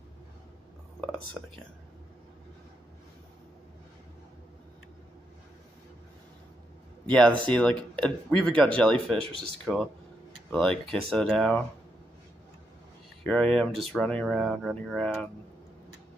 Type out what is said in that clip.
Hold on a second. Yeah, see, like, we even got jellyfish, which is cool. But like, okay, so now here I am just running around, running around.